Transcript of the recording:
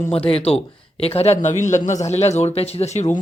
मध्ये येतो. एखाद्या नवीन लग्न झालेल्या जोडप्याची जशी रूम.